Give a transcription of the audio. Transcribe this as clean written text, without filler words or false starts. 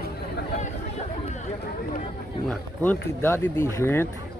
Uma quantidade de gente.